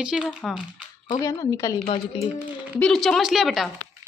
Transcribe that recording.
कीजिएगा। हाँ हो गया ना, निकालिए बाजू के लिए। बीरू चम्मच लिया बेटा।